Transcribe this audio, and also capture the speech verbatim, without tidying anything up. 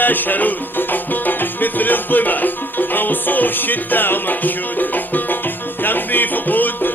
شرود، مثل الظبا موصوف شدة ومحشود، وكم بي فقود.